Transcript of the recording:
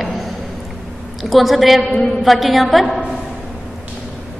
कौन सा दरिया वाक़ यहाँ पर?